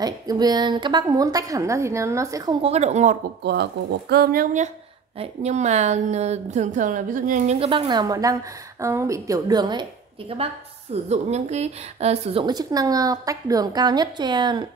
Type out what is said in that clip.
Đấy, các bác muốn tách hẳn ra thì nó sẽ không có cái độ ngọt của cơm nhá nhé. Đấy, nhưng mà thường thường là ví dụ như những cái bác nào mà đang bị tiểu đường ấy thì các bác sử dụng cái chức năng tách đường cao nhất cho em.